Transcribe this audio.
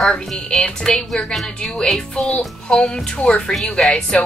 RV, and today we're gonna do a full home tour for you guys. So